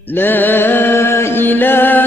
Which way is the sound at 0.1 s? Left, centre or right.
Left.